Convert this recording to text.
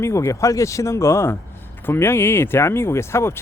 대한민국에 활개치는 건 분명히 대한민국의 사법.